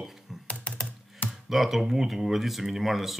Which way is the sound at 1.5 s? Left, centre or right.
Centre.